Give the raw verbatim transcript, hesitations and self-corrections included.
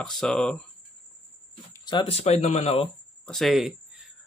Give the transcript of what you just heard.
So, satisfied naman ako kasi.